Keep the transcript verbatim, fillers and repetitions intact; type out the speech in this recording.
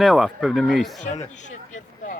W pewnym miejscu.